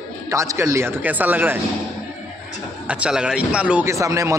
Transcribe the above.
Touch कर लिया, तो कैसा लग रहा है? अच्छा लग रहा है। इतना लोगों के सामने।